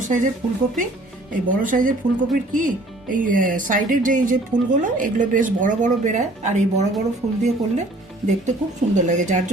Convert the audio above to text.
সাইজের ফুলকপি, এই বড় সাইজের ফুলকপির কি এই সাইডের যে এই যে ফুলগুলো, এগুলো বেশ বড় বড় বেরায়, আর এই বড় বড় ফুল দিয়ে করলে দেখতে খুব সুন্দর লাগে, যার।